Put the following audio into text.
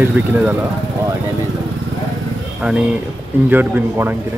B कितें जाला? हय, डॅमेज जाला. आनी इंजर्ड बीन कोणाक कितें?